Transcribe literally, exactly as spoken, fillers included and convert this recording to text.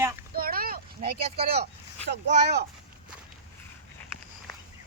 દોડો. નહીં કેચ કર્યો, સગ્ગો આવ્યો.